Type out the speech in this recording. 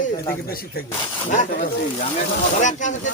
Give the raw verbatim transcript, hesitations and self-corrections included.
এদিকে বেশি থাকবে। আমি।